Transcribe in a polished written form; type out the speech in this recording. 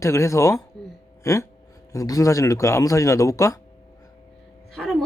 선택을 해서, 응? 그래서 무슨 사진을 넣을까? 아무 사진이나 넣어볼까? 사람.